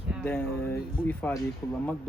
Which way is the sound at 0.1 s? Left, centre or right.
Centre.